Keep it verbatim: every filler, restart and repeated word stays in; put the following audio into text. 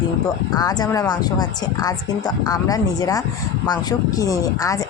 তো আজ আমরা মাংস খাচ্ছি। আজ কিন্তু আমরা নিজেরা মাংস কিনিনি, আজ।